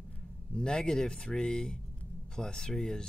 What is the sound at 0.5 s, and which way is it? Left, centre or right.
Speech, centre.